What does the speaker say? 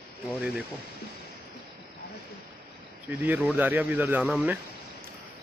और ये देखो सीधी ये रोड जा रही है, अभी इधर जाना हमने।